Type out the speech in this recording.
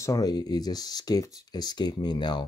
Sorry, it just escaped me now.